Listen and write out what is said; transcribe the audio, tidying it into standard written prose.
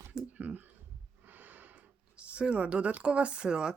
Сила, додаткова сила.